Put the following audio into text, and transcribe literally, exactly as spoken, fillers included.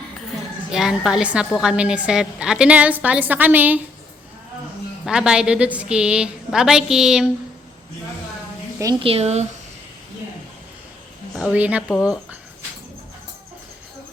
Yan, paalis na po kami ni Seth. Ate Nels, paalis na kami. Bye-bye, Dudutski. Bye-bye, Kim. Thank you. Pauwi na po.